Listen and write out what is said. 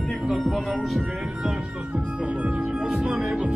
Ник на два наушника, я не знаю, что с ним стало. Он с нами.